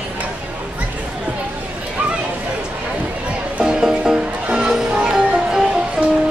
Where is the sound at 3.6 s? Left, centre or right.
Centre.